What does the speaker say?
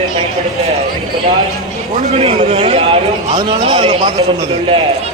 பயன்படுத்த இருப்பதால் யாரும் அதனாலதான் அதை பார்க்க சொன்னது. உள்ள.